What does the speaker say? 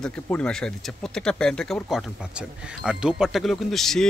পূর্ণিমা শাড়ি দিচ্ছে। প্রত্যেকটা প্যান্টের কাপড় কটন পাচ্ছেন, আর দোপাট্টাগুলো কিন্তু সে।